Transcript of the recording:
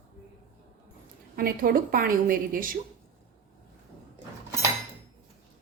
અને થોડુંક પાણી ઉમેરી દઈશું.